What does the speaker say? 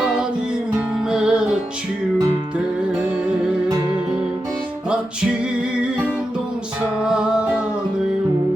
맺힐 때 아침 동산에.